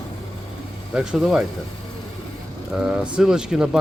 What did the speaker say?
Так що давайте. Ссылочки на.